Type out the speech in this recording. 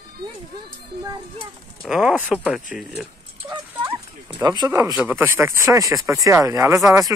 Jezus Maria. O, super ci idzie. Dobrze, dobrze, bo to się tak trzęsie specjalnie, ale zaraz już.